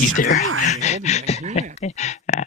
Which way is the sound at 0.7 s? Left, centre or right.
Left.